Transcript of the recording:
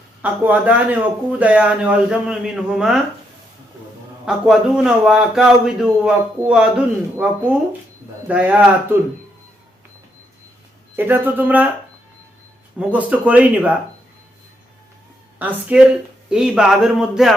আকওয়াদানে ওয়া কুদায়ানে ওয়াল জামউ মিনহুমা আকওয়াদুনা ওয়া আকাউবিদু ওয়া কুয়াদুন ওয়া কুদায়াতুন। এটা তো তোমরা মুখস্থ করেই নিবা। আজকের এই বাবের মধ্যে।